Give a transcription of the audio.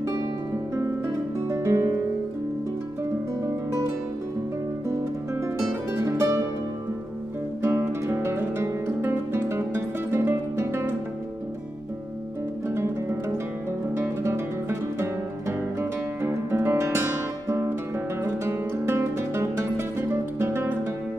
(no speech)